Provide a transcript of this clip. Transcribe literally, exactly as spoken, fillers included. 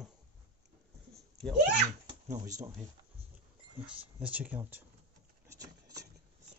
Yeah, open here. No, he's not here. Let's, let's check out. Let's check, let's check.